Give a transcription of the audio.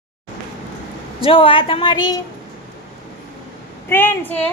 જો, આ તમારી ટ્રેન છે.